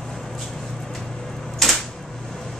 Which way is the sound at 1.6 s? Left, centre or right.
Centre.